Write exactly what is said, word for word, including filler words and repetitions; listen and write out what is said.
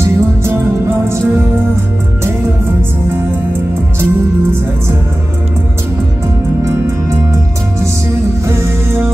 希望就拥抱着，没有风采，记录在这。这些年没有。